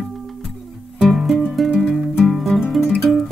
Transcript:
(no speech)